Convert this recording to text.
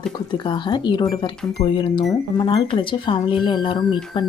குத்துக்காக ஈரோடு வரைக்கும் போயிருந்தோம். ரொம்ப நாள் கழிச்சு ஃபேமிலியில் எல்லாரும் மீட் பண்ண.